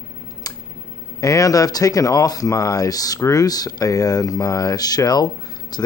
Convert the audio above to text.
And I've taken off my screws and my shell to the